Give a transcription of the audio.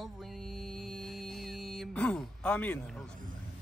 العظيم. Амин.